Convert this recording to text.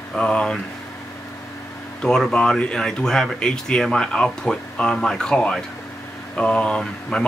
Thought about it, and I do have an HDMI output on my card. My